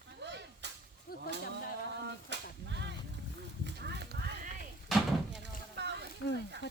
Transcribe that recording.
เขาจำได้ว่าอันนี้เขาตัดมา อืม